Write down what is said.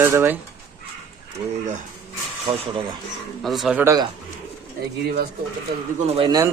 ভাই? ওইটা 600 টাকা। মাত্র 600 টাকা। এই গিরিবাজ কবুতরটা যদি কোনো ভাই নেন।